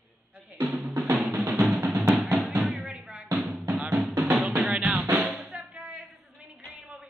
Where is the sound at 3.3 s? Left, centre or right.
Centre.